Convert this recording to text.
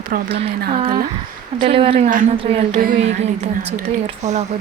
Problem ಏನಾಗಲ್ಲ. Delivery ಆದ ನಂತರ ಎಲ್ರಿಗೂ ಹೀಗೆ ಅಂತ ಅನಿಸುತ್ತೆ, ಹೇರ್ ಫಾಲ್ ಆಗೋದು.